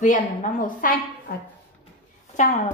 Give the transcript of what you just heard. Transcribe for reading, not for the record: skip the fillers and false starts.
Viền nó màu xanh, ở trong là.